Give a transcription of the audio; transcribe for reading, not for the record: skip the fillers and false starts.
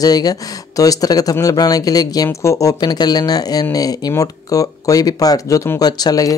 जाएगा। तो इस तरह का थंबनेल बनाने के लिए गेम को ओपन कर लेना एंड इमोट को कोई भी पार्ट जो तुमको अच्छा लगे।